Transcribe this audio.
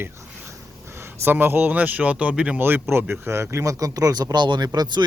Саме головне, що в автомобілі малий пробіг. Клімат-контроль заправлений, працює.